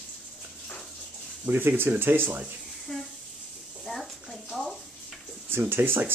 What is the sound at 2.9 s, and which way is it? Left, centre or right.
Speech, centre.